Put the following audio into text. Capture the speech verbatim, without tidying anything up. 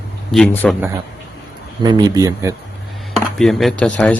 ยิงสดนะครับ ไม่มี BMS BMS จะใช้